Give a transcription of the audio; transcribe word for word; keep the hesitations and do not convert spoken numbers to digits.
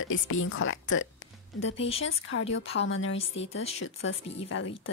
Is being collected. The patient's cardiopulmonary status should first be evaluated.